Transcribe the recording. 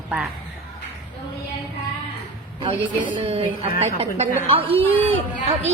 ปาก โรงเรียนค่ะ เอาเยอะๆเลย เอาไป เอาอีก เอาอีก.